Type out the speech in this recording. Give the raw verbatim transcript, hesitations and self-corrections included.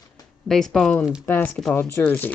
Baseball and basketball jerseys.